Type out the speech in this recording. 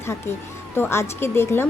থাকে। তো আজকে দেখলাম।